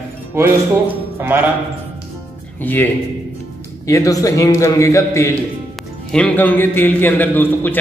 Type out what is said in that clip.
वो है दोस्तों हमारा ये दोस्तों हिमगंगे का तेल। हिमगंगे तेल के अंदर दोस्तों कुछ